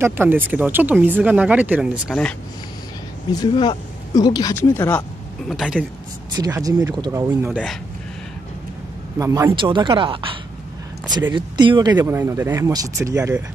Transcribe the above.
だったんですけど、ちょっと水が流れてるんですかね。水が動き始めたら、大体釣り始めることが多いので、満潮だから釣れるっていうわけでもないのでね、もし釣りやる。